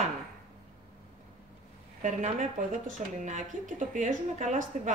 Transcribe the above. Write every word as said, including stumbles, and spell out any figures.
Περνάμε από εδώ το σωληνάκι και το πιέζουμε καλά στη βάνα.